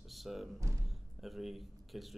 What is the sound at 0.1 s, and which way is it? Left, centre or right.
Speech, centre.